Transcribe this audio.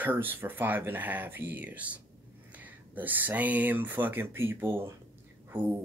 Cursed for 5.5 years. The same fucking people who